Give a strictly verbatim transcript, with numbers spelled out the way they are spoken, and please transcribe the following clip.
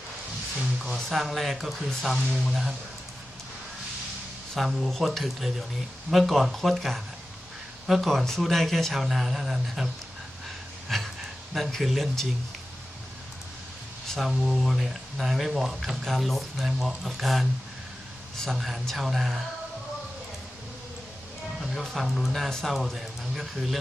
สิ่งก่อสร้างแรกก็คือซามูนะครับ ซามูโคตรถึกเลยเดี๋ยวนี้ เมื่อก่อนโคตรกากอะเมื่อก่อนสู้ได้แค่ชาวนาเท่านั้นนะครับ นั่นคือเรื่องจริง ซามูเนี่ย นายไม่เหมาะกับการรบ นายเหมาะกับการสังหารชาวนา มันก็ฟังดูน่าเศร้าแต่มันก็คือเรื่อง